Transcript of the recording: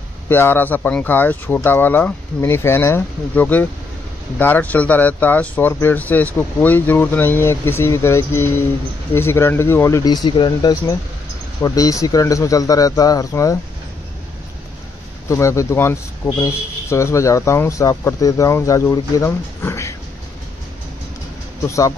प्यारा सा पंखा है, छोटा वाला मिनी फैन है, जो कि डायरेक्ट चलता रहता है सौर प्लेट से। इसको कोई ज़रूरत नहीं है किसी भी तरह की एसी करंट की, only DC current है इसमें, और डीसी करंट इसमें चलता रहता है हर समय। तो मैं अपनी दुकान को अपनी सुबह सुबह झाड़ता हूँ, साफ़ कर देता हूँ जा जोड़ के एकदम। तो साफ़।